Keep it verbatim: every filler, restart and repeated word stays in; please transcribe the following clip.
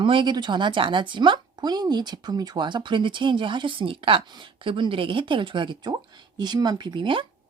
아무에게도 전하지 않았지만 본인이 제품이 좋아서 brand change 하셨으니까 그분들에게 혜택을 줘야겠죠. 이십만 피비면.